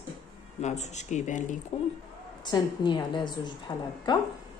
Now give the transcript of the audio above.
ما عرفتش واش كيبان لكم. تنتني على زوج بحال هكا.